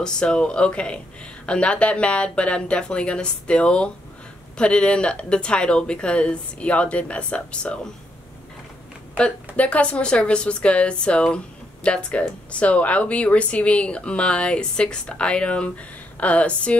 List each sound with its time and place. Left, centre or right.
0.0 s speech: centre
9.1 s speech: centre